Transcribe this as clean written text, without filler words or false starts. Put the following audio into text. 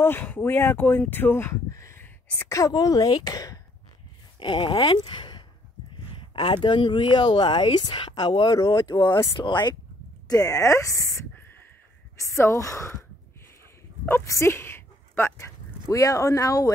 We are going to Chicago Lake, and I don't realize our road was like this. So, oopsie, but we are on our way.